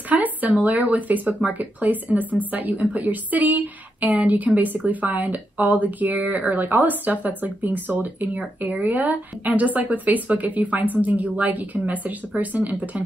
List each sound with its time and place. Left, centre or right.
0.1 s a woman's voice: right